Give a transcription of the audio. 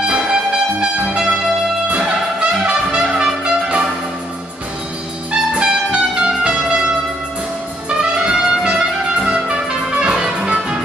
(no speech)